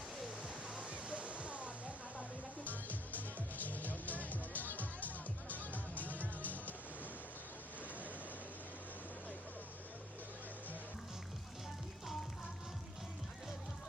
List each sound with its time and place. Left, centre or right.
0.4 s waterfall: right
2.6 s music: left